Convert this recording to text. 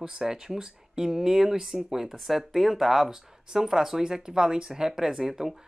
Sétimos e menos 50 setenta avos são frações equivalentes, representam